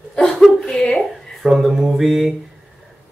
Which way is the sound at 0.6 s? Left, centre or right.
Centre.